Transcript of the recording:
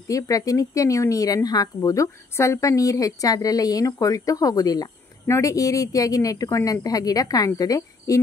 ಪ್ರತಿನಿತ್ಯ ನೀವು ನೀರನ್ನು ಹಾಕ್ಬೋದು. ಸ್ವಲ್ಪ ನೀರು ಹೆಚ್ಚಾದ್ರೆಲ್ಲ ಏನು ಕೊಳ್ತು ಹೋಗುದಿಲ್ಲ. ನೋಡಿ, ಈ ರೀತಿಯಾಗಿ ನೆಟ್ಟುಕೊಂಡಂತಹ ಗಿಡ ಕಾಣ್ತದೆ.